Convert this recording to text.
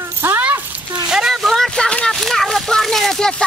हाँ? अरे भोर से हम अपना तोड़ने रहते।